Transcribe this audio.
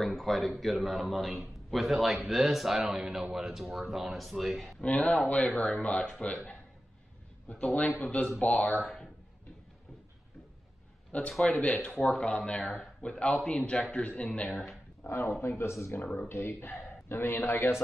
Bring quite a good amount of money. With it like this, I don't even know what it's worth, honestly. I mean, I don't weigh very much, but with the length of this bar, that's quite a bit of torque on there. Without the injectors in there, I don't think this is gonna rotate. I mean, I guess